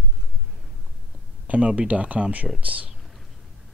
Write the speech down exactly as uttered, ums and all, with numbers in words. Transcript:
M L B dot com shirts.